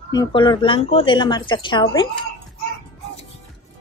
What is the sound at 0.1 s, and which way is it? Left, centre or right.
Speech, centre.